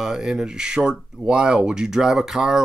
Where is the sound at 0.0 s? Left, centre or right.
Centre.